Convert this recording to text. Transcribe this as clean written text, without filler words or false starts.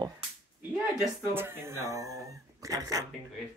Yeah, just to have something to eat.